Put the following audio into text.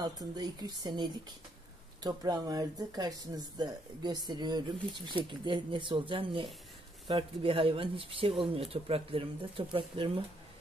Altında 2-3 senelik toprağım vardı. Karşınızda gösteriyorum. Hiçbir şekilde ne solucan ne farklı bir hayvan, hiçbir şey olmuyor topraklarımda. Topraklarımı